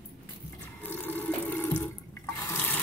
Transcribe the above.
(no speech)